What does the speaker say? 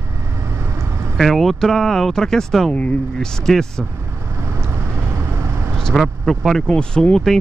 É outra questão, esqueça. Se preocupar em consumo, tem